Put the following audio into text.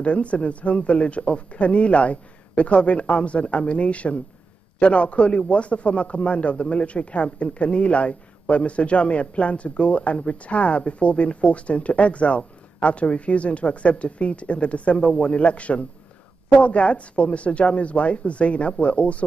Residence in his home village of Kanilai, recovering arms and ammunition. General Kohli was the former commander of the military camp in Kanilai, where Mr. Jammeh had planned to go and retire before being forced into exile after refusing to accept defeat in the December 1 election. Four guards for Mr. Jammeh's wife, Zainab, were also